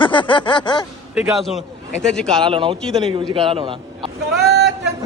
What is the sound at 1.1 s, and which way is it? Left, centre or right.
Speech, centre.